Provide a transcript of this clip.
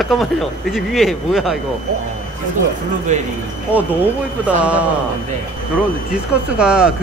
잠깐만요. 여기 위에 뭐야 이거? Discus 블루베리. 너무 예쁘다. 여러분들 discus가.